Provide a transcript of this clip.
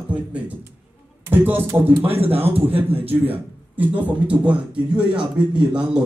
Appointment because of the mindset that I want to help Nigeria. It's not for me to go and gain. UAE have made me a landlord.